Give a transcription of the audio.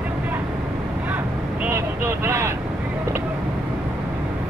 Oke, mundur pelan.